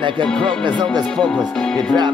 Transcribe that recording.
Like a crocus, hocus pocus. You drive.